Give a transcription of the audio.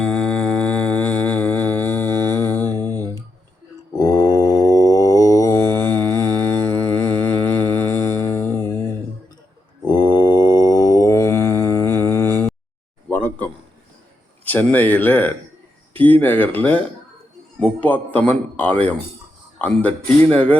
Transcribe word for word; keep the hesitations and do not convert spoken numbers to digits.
ஓம் ஓம். வணக்கம். சென்னையில் டி நகரில் முப்பாத்தம்மன் ஆலயம். அந்த டி நகர்.